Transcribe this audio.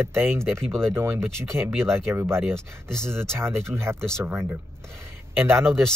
Things that people are doing, but you can't be like everybody else. This is a time that you have to surrender. And I know there's